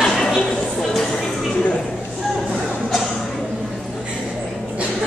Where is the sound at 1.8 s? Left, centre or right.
Centre.